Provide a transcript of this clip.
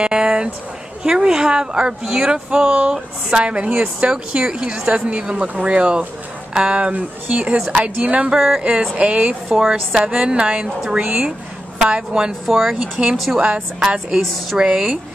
And here we have our beautiful Simon. He is so cute, he just doesn't even look real. His ID number is A4793514. He came to us as a stray.